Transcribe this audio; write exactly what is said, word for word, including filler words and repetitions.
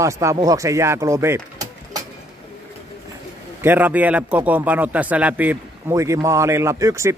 Haastaa Muhoksen jääklubi. Kerran vielä kokoonpano tässä läpi Muikin maalilla. Yksi.